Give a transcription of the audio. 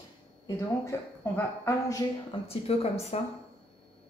Et donc, on va allonger un petit peu comme ça.